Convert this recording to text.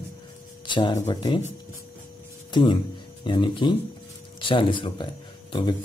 4/3 यानी कि 40 रुपए। तो।